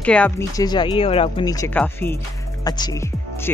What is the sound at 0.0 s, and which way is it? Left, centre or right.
Speech, centre.